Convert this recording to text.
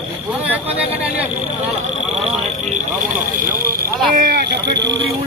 હાલો, 221.